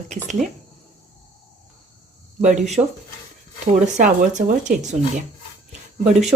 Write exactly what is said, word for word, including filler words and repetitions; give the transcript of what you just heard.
खिसले. बडीशोप थोडंसं आवळचवळ चेचून घ्या. बडीशोप.